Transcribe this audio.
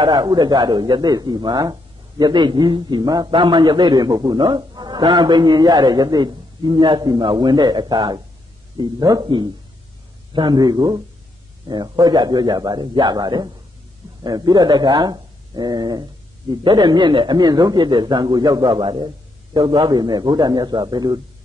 ရဥဒကတို့ရသေ့စီမှာရသေ့ကြီးစီမှာသာမန်ရသေ့တွေမဟုတ်ဘူးနော်။သာပင်ခင်ရတဲ့ရသေ့ကြီးများစီမှာဝင်တဲ့အခါဒီလောကီဇံတွေကိုဟောကြပြောကြပါတယ်ရပါတယ်။ပြီးတော့တခါဒီတက်တဲ့မြင့်တဲ့အမြင့်ဆုံးဖြစ်တဲ့ဇံကိုရောက်သွားပါတယ်။ရောက်သွားပေမဲ့ဗုဒ္ဓမြတ်စွာဘယ်လို